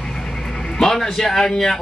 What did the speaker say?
Mao na siya ang